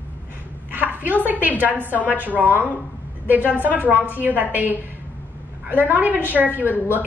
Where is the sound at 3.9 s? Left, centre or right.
Left.